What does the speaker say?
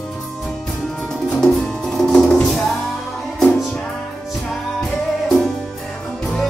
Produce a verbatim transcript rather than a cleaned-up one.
Try, try, try, and I'm